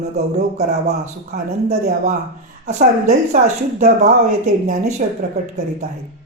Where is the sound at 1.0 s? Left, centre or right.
Right.